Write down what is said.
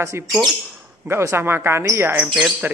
Sibuk, nggak usah makani ya MP3.